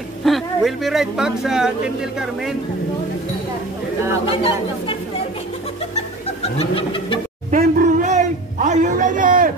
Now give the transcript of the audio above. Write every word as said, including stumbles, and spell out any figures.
We'll be right back sa Team Del Carmen. Team Brunei, are you ready?